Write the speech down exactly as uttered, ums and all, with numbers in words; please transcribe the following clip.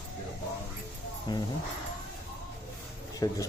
Get a bottom. Mm-hmm. Should just.